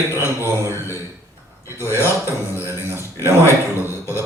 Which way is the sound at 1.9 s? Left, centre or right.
Left.